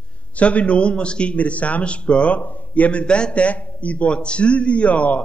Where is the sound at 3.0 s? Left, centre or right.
Left.